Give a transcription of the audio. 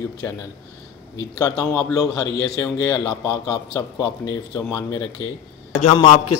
YouTube channel. उम्मीद करता हूँ आप लोग खैरियत से होंगे। अल्लाह पाक आप सबको अपने हिफ्ज़ में रखे। आज हम आपके।